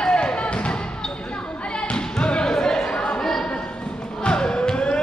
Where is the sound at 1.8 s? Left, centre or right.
Left.